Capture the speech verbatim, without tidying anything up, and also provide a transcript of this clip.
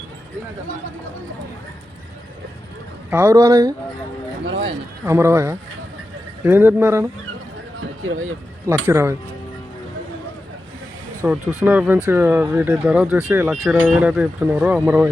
ఎవరు అనేది? అమరవాయ. ఏం చెప్తున్నారన్న? లక్ష ఇరవై. సో చూస్తున్నారు ఫ్రెండ్స్, వీటి ధర వచ్చేసి లక్ష ఇరవై వేలు అయితే చెప్తున్నారు అమరవాయి.